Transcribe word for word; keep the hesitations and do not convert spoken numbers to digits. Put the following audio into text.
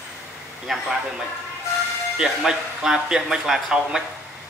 ញ៉ាំខ្លាធ្វើម៉េចផ្ទះម៉េចខ្លាផ្ទះម៉េចខ្លាខោម៉េច។